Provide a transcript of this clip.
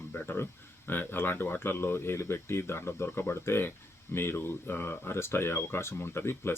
Better. అలాంటి వాటిల్లో ఏలు పెట్టి దాంట్లో దొరకబడితే మీరు అరెస్ట్ అయ్యే అవకాశం ఉంటుంది. ప్లస్.